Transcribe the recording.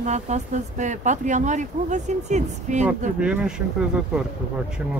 Astăzi, pe 4 ianuarie, cum vă simțiți? Fiind foarte bine și încrezător că vaccinul